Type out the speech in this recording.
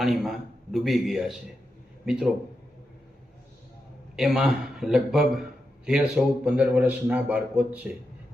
પાણીમાં ડૂબી ગયા છે. મિત્રો, એમાં લગભગ 13, 14, 15 વર્ષના બાળકો જ છે.